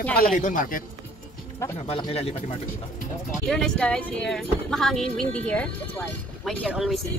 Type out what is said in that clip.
Nakalagay doon market. Ano, balak nila lipat yung market dito? Here nice guys, here. Mahangin, windy here. That's why my hair always.